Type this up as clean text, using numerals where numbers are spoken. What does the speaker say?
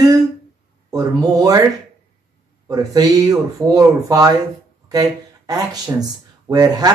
Two or more, or three or four or five, okay, actions were.